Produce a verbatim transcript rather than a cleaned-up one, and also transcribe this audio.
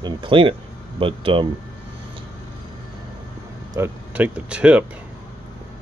and clean it. But um, I take the tip.